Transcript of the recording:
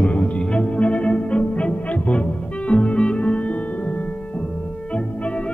بودی. تو.